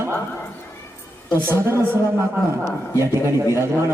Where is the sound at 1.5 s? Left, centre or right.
Right.